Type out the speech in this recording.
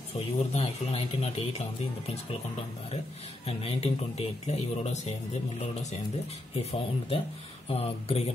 So இவர் தான் ஆக்சுவலாக 1908இல் வந்து இந்த பிரின்சிபல் கொண்டு வந்தார். அண்ட் 1928இல் இவரோட சேர்ந்து, மில்லரோட சேர்ந்து he found the Geiger.